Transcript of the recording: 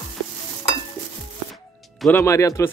Dona Maria trouxe